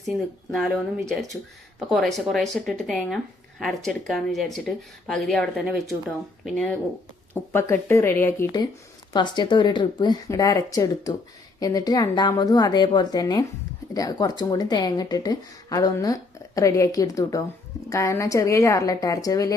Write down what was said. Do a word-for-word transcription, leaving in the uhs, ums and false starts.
നിന്നാലോ എന്നും വിചാരിച്ചു. അപ്പോൾ കുറേശ്ശെ കുറേശ്ശെ ഇട്ടിട്ട് തേങ്ങ അരച്ചെടുക്കാമെന്ന് വിചാരിച്ചിട്ട് പകുതി അവിടെ തന്നെ വെച്ചു കേട്ടോ. പിന്നെ ഉപ്പൊക്കെ ഇട്ട് റെഡിയാക്കിയിട്ട് ഫസ്റ്റത്തെ ഒരു ട്രിപ്പ് ഇവിടെ അരച്ചെടുത്തു. എന്നിട്ട് രണ്ടാമതും അതേപോലെ തന്നെ കുറച്ചും കൂടി തേങ്ങ ഇട്ടിട്ട് അതൊന്ന് റെഡിയാക്കി എടുത്തു കേട്ടോ. കാരണം ചെറിയ ജാറിലിട്ട് അരച്ചത്, വലിയ.